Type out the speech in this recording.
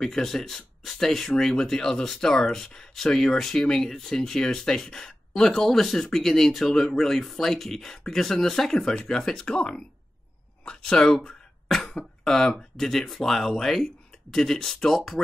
Because it's stationary with the other stars. So you're assuming it's in geostation. Look, all this is beginning to look really flaky because in the second photograph, it's gone. So did it fly away? Did it stop?